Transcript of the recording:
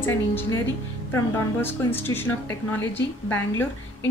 And Engineering from Don Bosco Institution of Technology, Bangalore. In